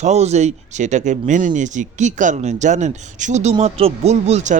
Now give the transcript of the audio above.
সহজেই সেটাকে মেনে নিয়েছি। কি কারণে জানেন? শুধুমাত্র বুলবুল স্যার।